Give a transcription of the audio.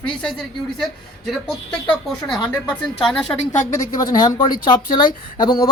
Free সাইজের একটি hoodie set, যেটা প্রত্যেকটা পোর্শনে 100% চায়না শার্টিং থাকবে। দেখতে পাচ্ছেন হ্যাম কোয়ালিটির চাপ সেলাই এবং।